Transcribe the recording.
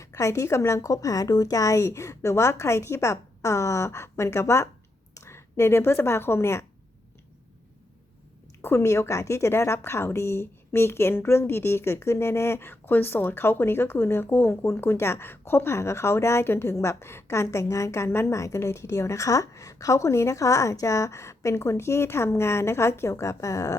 ใครที่กำลังคบหาดูใจ หรือว่าใครที่แบบ เหมือนกับว่า ในเดือนพฤษภาคมเนี่ย คุณมีโอกาสที่จะได้รับข่าวดี มีเกณฑ์เรื่องดีๆ เกิดขึ้นแน่ๆ คนโสดเขาคนนี้ก็คือเนื้อคู่ของคุณ คุณจะคบหากับเขาได้จนถึงแบบการแต่งงานการมั่นหมายกันเลยทีเดียวนะคะ เขาคนนี้นะคะอาจจะเป็นคนที่ทำงานนะคะเกี่ยวกับ